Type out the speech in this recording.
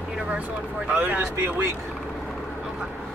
Universal in 4 days? Probably just be a week. Okay.